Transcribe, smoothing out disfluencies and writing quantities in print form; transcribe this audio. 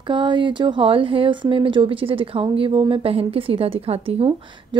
का ये जो हॉल है उसमें मैं जो भी चीज़ें दिखाऊंगी वो मैं पहन के सीधा दिखाती हूँ। जो।